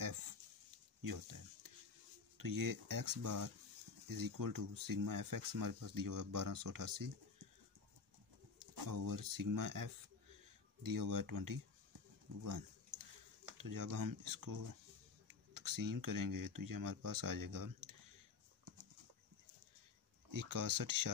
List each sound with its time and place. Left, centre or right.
1.0 s a sound: right
2.3 s speech: right
8.7 s speech: right
12.4 s a sound: right
13.6 s speech: right
20.2 s speech: right